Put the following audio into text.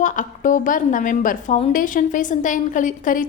October, November foundation phase ಅಂತ ಏನು ಕರಿತೀವಿ.